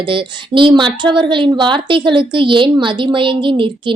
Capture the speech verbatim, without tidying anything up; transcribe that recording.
நீ மற்றவர்களின் வார்த்தைகளுக்கு ஏன் மதிமயங்கி நிற்கின்றாய்?